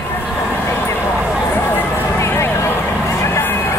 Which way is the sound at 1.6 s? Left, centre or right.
Left.